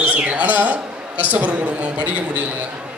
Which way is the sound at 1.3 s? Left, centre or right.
Right.